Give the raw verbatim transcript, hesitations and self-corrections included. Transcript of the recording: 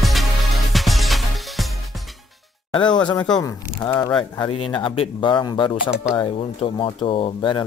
Hello, Assalamualaikum. Alright, hari ini nak update barang baru sampai untuk motor Benelli.